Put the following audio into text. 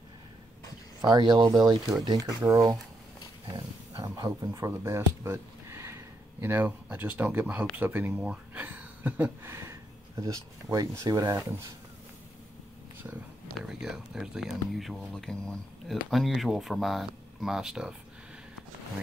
Fire yellow belly to a Dinker girl, and I'm hoping for the best, but you know, I just don't get my hopes up anymore. I just wait and see what happens. So there we go. There's the unusual looking one. Unusual for my stuff. I mean,